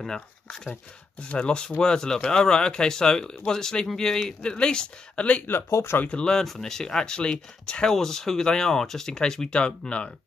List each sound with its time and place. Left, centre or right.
0.0 s speech: centre
5.7 s speech: left
6.0 s speech: centre
6.4 s speech: centre; by 10.1 s left